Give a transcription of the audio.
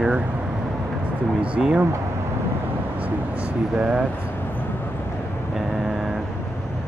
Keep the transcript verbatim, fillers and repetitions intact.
Here, it's the museum, so you can see that. And